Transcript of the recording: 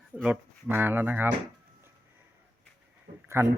รถมาแล้วนะครับ คัน